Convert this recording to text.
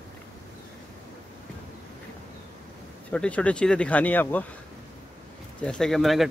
छोटी छोटी चीज़ें दिखानी है आपको, जैसे कि मैंने कहा।